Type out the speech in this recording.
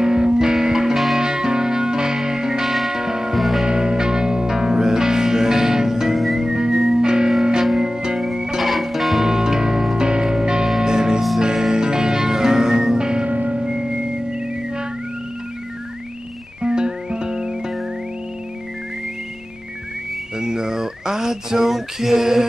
Red thing. Anything. No, I don't care.